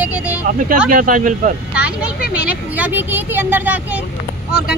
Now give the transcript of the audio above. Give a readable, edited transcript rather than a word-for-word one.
के दें। आपने क्या किया ताजमहल पर? ताजमहल पे मैंने पूजा भी की थी अंदर जाके और।